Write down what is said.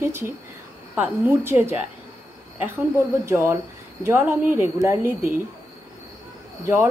দেখেছি মুরঝে যায়। এখন বলবো জল। জল আমি রেগুলারলি দিই। জল।